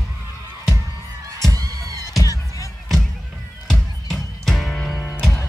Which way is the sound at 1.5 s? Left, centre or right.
Right.